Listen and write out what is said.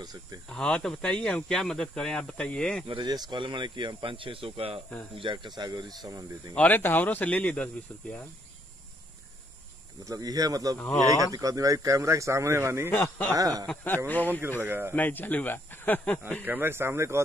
कर सकते हैं। हाँ तो बताइए, हम क्या मदद करें, आप बताइए। मैं राजेश कॉल माने कि हम 500-600 का पूजा का सागरी सामान दे देंगे। अरे तो हमरो से ले लिए 10-20 रुपया। मतलब यह मतलब यही खातिर कहते भाई, कैमरा के सामने बानी। हाँ, कैमरा बंद कर लगा। नहीं, चालू बा। हाँ, कैमरा के सामने।